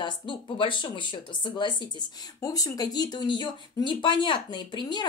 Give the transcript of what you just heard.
Ну, по большому счету, согласитесь. В общем, какие-то у нее непонятные примеры.